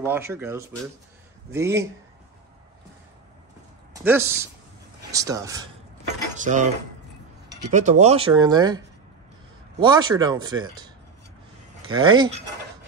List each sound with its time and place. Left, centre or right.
0.0 s speech: centre
4.0 s speech: centre
6.3 s cutlery: right
7.4 s a sound: right
7.7 s speech: right
11.9 s speech: centre